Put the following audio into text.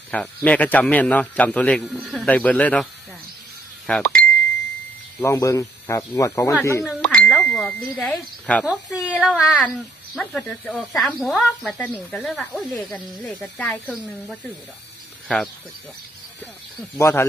ครับ แม่ก็จำแม่นเนาะ จำตัวเลขได้เบิดเลยเนาะ จ้ะ ครับ ลองเบิ่งครับ งวดของวันที่ งวดบางหนึ่งหันแล้วบอกดีได้ ครับ 64 แล้วว่าอัน มันก็จะออก 36 บัดตะนี้ก็เลยว่า โอ้ย เลขกัน เลขกระจายครึ่งหนึ่งบ่ซื้อดอก ครับ กดตัว บ่ ถ้า